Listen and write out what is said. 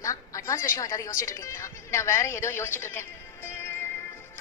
Advance விஷயம் ஏதாவது யோசிச்சுட்டு இருக்கீங்களா? நான் வேற ஏதோ யோசிச்சுட்டு இருக்கேன்.